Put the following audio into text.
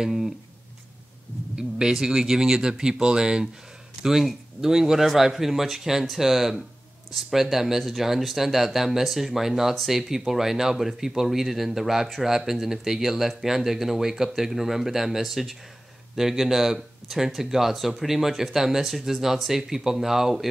And basically giving it to people and doing whatever I pretty much can to spread that message. I understand that that message might not save people right now, but if people read it and the rapture happens and if they get left behind, they're going to wake up, they're going to remember that message, they're going to turn to God. So pretty much if that message does not save people now,